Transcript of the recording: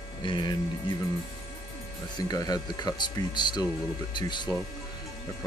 And even I think I had the cut speed still a little bit too slow. I